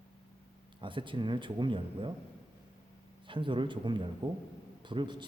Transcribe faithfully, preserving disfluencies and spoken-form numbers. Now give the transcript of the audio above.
아세틸렌을 조금 열고요. 산소를 조금 열고 불을 붙입니다.